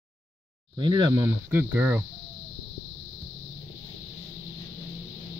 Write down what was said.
Clean it up, mama. Good girl.